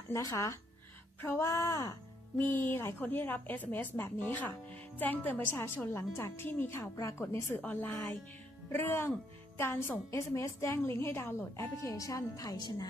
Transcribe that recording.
นะคะ เพราะว่ามีหลายคนที่รับ SMS แบบนี้ค่ะ แจ้งเตือนประชาชนหลังจากที่มีข่าวปรากฏในสื่อออนไลน์ เรื่องการส่ง SMS แจ้งลิงก์ให้ดาวน์โหลดแอปพลิเคชันไทยชนะ